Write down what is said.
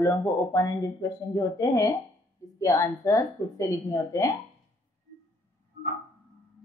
लोगों को open ended question जो होते हैं, इसके आंसर्स खुद से लिखने होते हैं।